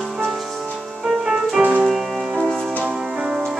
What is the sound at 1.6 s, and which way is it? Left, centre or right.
Music, centre.